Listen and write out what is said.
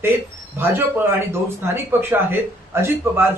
भाजप आणि दोन स्थानिक पक्ष आहेत. अजित पवार.